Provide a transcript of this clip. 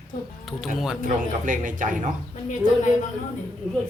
ถูกทุกงวด ตรงกับเลขในใจเนาะ มันมีตัวไหนบ้างเนาะนี่